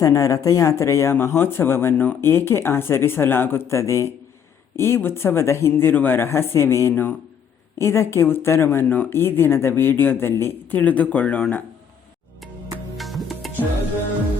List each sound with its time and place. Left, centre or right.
0.0 s speech: left; by 11.4 s centre
13.0 s music: centre